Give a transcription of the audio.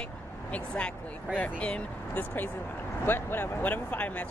Exactly. Crazy. We're in this crazy line. But whatever. Whatever for iMatch.